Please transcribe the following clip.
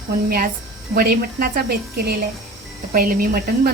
म्हणून मी आज वडे मटणाचा बेत केलेला आहे. तर पहिले मी मटण.